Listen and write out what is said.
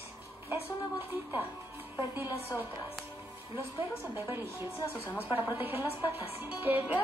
Es una botita. Perdí las otras. Los perros en Beverly Hills las usamos para proteger las patas.